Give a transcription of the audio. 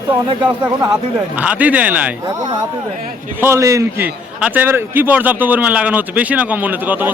তো অনেক গাছ এখনো হাতি দেয়নি। হাতি দেয় নাই? এখনো হাতি দেয়নি। বলেন কি! আচ্ছা, এবার কি পর্যাপ্ত পরিমাণ লাগানো হচ্ছে, বেশি না কম মনে হচ্ছে গত?